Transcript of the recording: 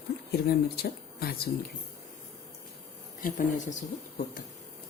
हिरव्या मिरच्या भाजून घेऊ. ह्या पण याच्यासोबत होतात.